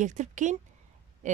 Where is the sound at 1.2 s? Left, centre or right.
Right.